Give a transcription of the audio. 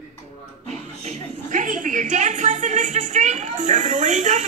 Ready for your dance lesson, Mr. String? Definitely, definitely.